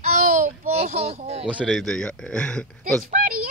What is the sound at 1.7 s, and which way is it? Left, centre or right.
Speech, centre.